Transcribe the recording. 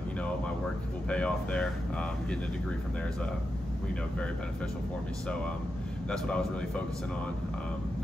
You know, my work will pay off there. Getting a degree from there is, you know, very beneficial for me. So that's what I was really focusing on.